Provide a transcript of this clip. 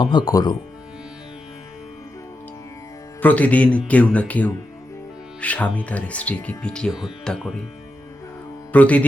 ক্ষমা করো। প্রতিদিন কেউ না কেউ স্বামী তার স্ত্রীকে পিটিয়ে হত্যা করে। প্রতিদিন।